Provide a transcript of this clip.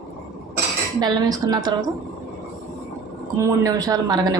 బెల్లం వేసుకున్న తర్వాత ఒక 3 నిమిషాలు మరగని.